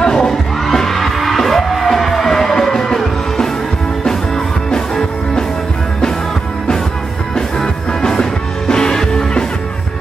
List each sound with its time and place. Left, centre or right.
0.0 s music: centre
4.6 s music: centre
7.3 s music: centre